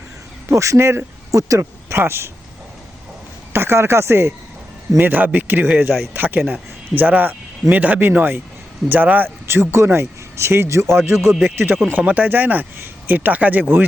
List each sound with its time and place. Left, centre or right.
0.5 s speech: right
2.0 s speech: right
3.5 s speech: right
4.9 s a man's voice: right
12.0 s speech: right